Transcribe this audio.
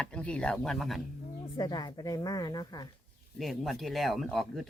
จังซี่แล้วงวดมาหัน โอ้เสียดายไปได้มาเนาะค่ะ เลขงวดที่แล้วมันออกอยู่